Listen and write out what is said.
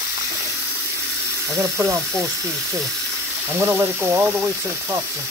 I'm going to put it on full speed too. I'm going to let it go all the way to the tops.